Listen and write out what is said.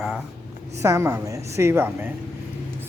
စမ်းပါမယ်ဆေးပါမယ်။